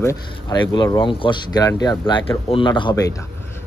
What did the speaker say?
আর এগুলো রং কস গ্যারান্টি। আর ব্ল্যাকের ওড়নাটা হবে এটা।